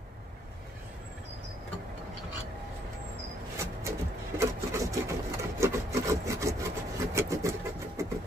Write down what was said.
(no speech)